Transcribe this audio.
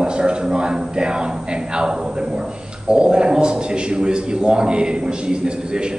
It starts to run down and out a little bit more. All that muscle tissue is elongated when she's in this position.